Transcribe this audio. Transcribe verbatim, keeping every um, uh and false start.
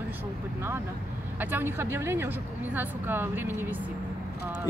Что хоть надо. Хотя у них объявление уже не знаю, сколько времени висит. А,